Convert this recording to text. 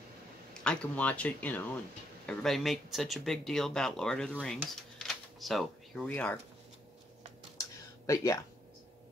I can watch it, you know, and everybody making such a big deal about Lord of the Rings. So, here we are. But yeah.